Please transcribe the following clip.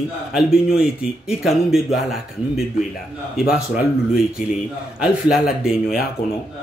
Ali bɛ ɲɔgɔn ye ten, i kanu bɛ don a la, a kanu bɛ don i la. I b'a sɔrɔ hali lolo ye kelen ye, hali fila la dɛɲɔya kɔnɔ.